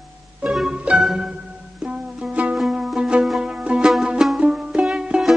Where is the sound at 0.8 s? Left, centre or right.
Right.